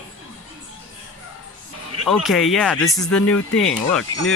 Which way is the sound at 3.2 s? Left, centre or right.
Left.